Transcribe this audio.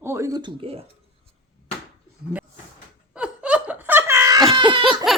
이거 두 개야.